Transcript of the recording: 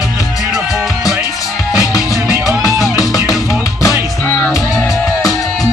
Of this beautiful place. Thank you to the owners of this beautiful place.